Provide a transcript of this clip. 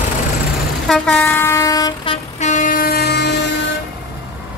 (no speech)